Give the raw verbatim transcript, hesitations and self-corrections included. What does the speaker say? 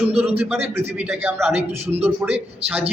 সুন্দর হতে পারে, পৃথিবীটাকে আমরা আরেকটু সুন্দর করে সাজিয়ে।